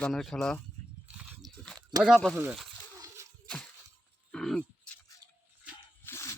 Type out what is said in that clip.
দানের খেলা। লাগা 5000।